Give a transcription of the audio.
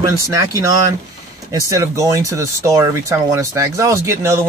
Been snacking on instead of going to the store every time I want to snack. Because I was getting other